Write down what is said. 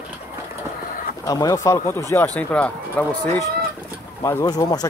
Amanhã eu falo quantos dias elas têm pra vocês. Mas hoje eu vou mostrar.